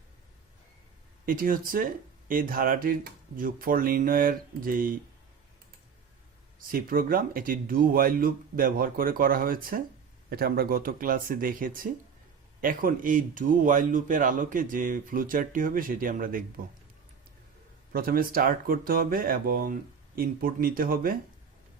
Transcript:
এটি হচ্ছে এই ধারাটির যোগফল নির্ণয়ের যেই সি প্রোগ্রাম, এটি do while loop ব্যবহার করে করা হয়েছে। এটা আমরা গত ক্লাসে দেখেছি। এখন এই do while লুপের আলোকে যে ফ্লোচার্টটি হবে সেটি আমরা দেখব। প্রথমে স্টার্ট করতে হবে এবং ইনপুট নিতে হবে।